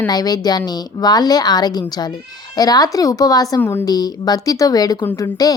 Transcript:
నైవేద్యాన్ని వాళ్ళే ఆరగించాలి. రాత్రి ఉపవాసం ఉండి భక్తితో వేడుకుంటుంటే.